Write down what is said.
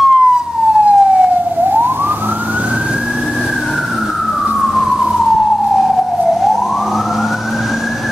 (no speech)